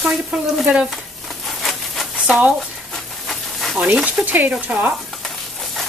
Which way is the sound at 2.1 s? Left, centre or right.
Centre.